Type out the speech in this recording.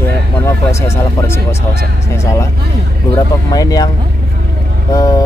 Mohon maaf kalau saya salah, koreksi kalau saya salah. Beberapa pemain yang